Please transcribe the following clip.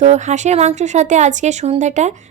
তো হাঁসের মাংসের সাথে আজকে সন্ধ্যাটা।